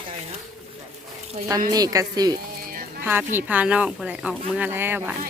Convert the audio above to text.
ตอนนี้ก็สิ พาพี่พาน้องผู้ใดออกเมื่อแล้วบ้าน